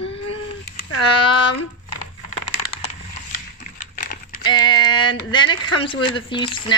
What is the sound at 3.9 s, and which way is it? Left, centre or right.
Typing, left.